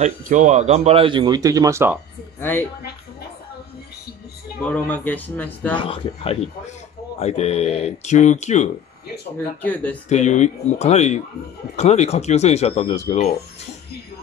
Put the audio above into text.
はい、今日はガンバライジング行ってきました。はい。ボロ負けしました。はい。相手、99 99です。っていう、もうかなり、かなり下級選手やったんですけど、